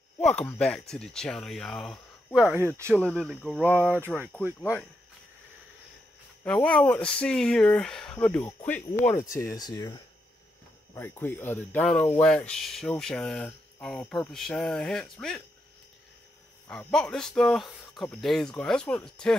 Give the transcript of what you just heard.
Welcome back to the channel, y'all. We're out here chilling in the garage right quick like. Now what I want to see here, I'm gonna do a quick water test here. Right quick of the Dinowax Show Shine All-Purpose Shine Enhancement. I bought this stuff a couple days ago. I just want to test.